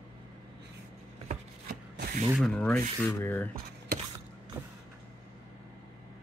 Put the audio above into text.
Moving right through here.